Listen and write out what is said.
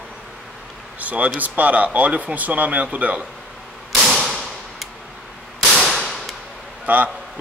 Só disparar. Olha o funcionamento dela. Tá?